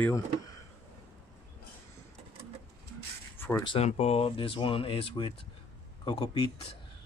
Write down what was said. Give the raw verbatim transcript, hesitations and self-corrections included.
You. For example, this one is with coco peat.